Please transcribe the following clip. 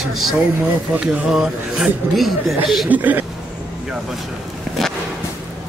So motherfucking hard. I need that shit. You got a bunch of.